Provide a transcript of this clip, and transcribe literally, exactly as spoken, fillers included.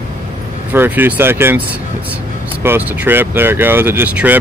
For a few seconds. It's supposed to trip. There it goes. It just tripped.